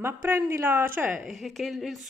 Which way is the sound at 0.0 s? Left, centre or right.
Right.